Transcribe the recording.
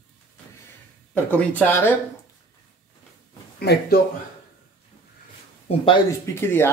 Per cominciare metto un paio di spicchi di